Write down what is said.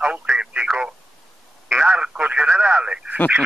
Autentico narcogenerale.